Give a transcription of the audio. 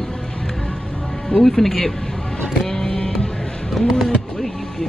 What we finna get? What do you get?